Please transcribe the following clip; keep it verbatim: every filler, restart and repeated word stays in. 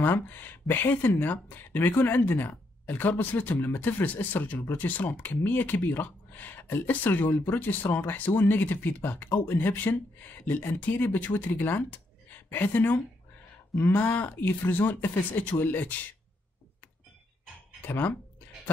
تمام؟ بحيث انه لما يكون عندنا ال corpus luteum لما تفرز استروجين وبروجسترون بكمية كبيرة، الاستروجين والبروجسترون راح يسوون negative feedback أو inhibition لل anterior pituitary gland، بحيث انهم ما يفرزون FSH و LH، تمام؟